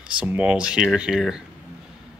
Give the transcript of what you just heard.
Some walls here, here.